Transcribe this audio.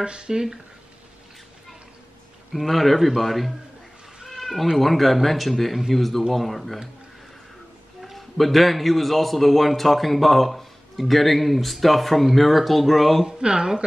Seed? Not everybody. Only one guy mentioned it, and he was the Walmart guy. But then he was also the one talking about getting stuff from Miracle-Gro. Oh, okay.